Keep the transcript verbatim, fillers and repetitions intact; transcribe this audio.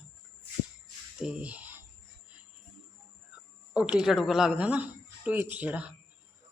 تے اوہ ٹیکا ٹوکا لگدا نا ڈھوئی چ جیہڑا۔